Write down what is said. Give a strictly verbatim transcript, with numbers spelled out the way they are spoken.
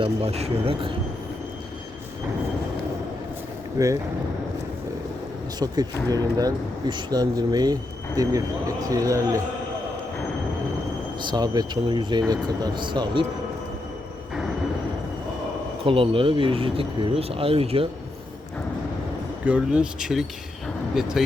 Başlayarak ve soket üzerinden güçlendirmeyi demir etiyelerle sağ betonu yüzeyine kadar sağlayıp kolonlara bir rigidlik veriyoruz. Ayrıca gördüğünüz çelik detayı.